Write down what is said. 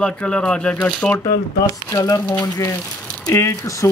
Colour आ जाएगा। Total 10 colour होंगे एक।